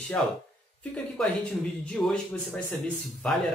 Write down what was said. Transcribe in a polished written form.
Fica aqui com a gente no vídeo de hoje que você vai saber se vale.